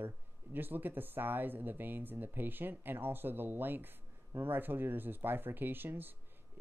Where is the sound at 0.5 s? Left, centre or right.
Right.